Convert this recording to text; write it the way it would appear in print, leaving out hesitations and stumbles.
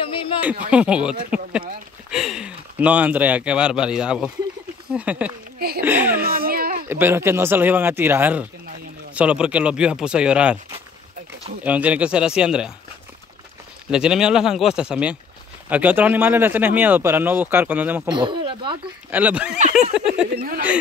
No, Andrea, qué barbaridad vos. Pero es que no se los iban a tirar. Solo porque los vio se puso a llorar. No tiene que ser así, Andrea. Le tiene miedo a las langostas también. ¿A qué otros animales le tenés miedo para no buscar cuando andemos con vos? A la vaca.